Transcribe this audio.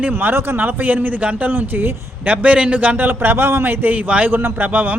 మరొక 48 గంటల నుంచి 72 గంటల ప్రభావం అయితే ఈ వాయుగుండం ప్రభావం.